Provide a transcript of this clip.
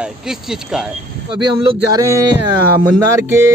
किस चीज का है? अभी हम लोग जा रहे हैं मुन्नार के।